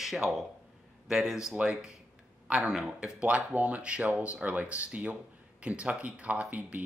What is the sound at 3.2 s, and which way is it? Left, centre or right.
Speech, right.